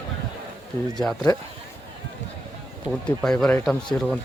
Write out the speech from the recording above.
ಈ ಜಾತ್ರೆ ಪೂರ್ತಿ ಫೈಬರ್ ಐಟಮ್ಸ್ ಇರುವಂಥ.